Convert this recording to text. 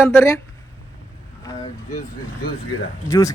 ಅಂತಾರೆ? ಜ್ಯೂಸ್ ಗಿಡ. ಜ್ಯೂಸ್.